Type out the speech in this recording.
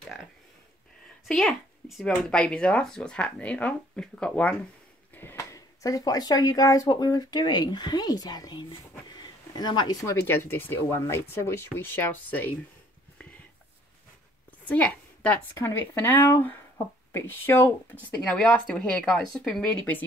Go. So yeah, this is where all the babies are. This is what's happening. Oh, we forgot one. So I just thought I'd show you guys what we were doing. Hey, darling. And I might do some more videos with this little one later, which we shall see. So yeah, that's kind of it for now. A bit short, but just that you know, we are still here, guys. It's just been really busy.